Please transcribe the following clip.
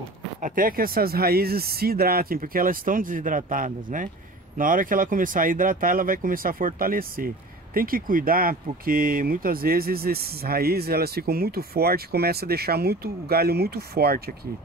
Até que essas raízes se hidratem, porque elas estão desidratadas, né? Na hora que ela começar a hidratar, ela vai começar a fortalecer. Tem que cuidar, porque muitas vezes essas raízes elas ficam muito fortes, começa a deixar o galho muito forte aqui.